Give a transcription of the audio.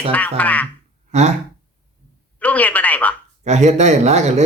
บางปลา ฮะ ลุงเฮ็ดบ่ได้บ่ ก็เฮ็ดได้นั่นล่ะ ก็เลย